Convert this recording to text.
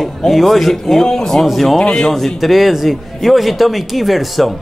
E hoje, 11, 11, 11, 13. E hoje estamos em que versão?